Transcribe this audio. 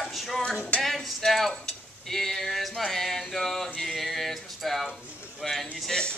Short and stout. Here is my handle, here is my spout. When you tip